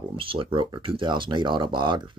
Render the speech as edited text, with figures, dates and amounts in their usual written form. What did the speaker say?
Slick wrote in her 2008 autobiography.